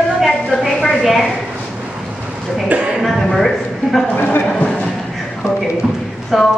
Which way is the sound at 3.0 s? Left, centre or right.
Centre.